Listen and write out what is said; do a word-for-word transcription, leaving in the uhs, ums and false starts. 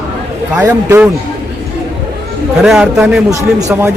कायम ठेवून खऱ्या अर्थाने मुस्लिम समाज.